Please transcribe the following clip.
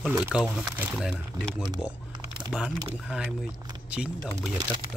Có lưỡi câu nó ngay trên này nè, điêu nguyên bộ. Nó bán cũng 29 đồng, bây giờ chắc.